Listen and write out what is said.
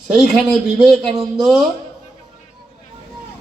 সেইখানে বিবেকানন্দ।